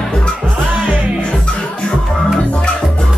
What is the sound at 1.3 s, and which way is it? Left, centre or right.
Music, left.